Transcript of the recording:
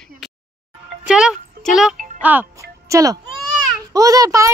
चलो चलो आओ चलो उधर।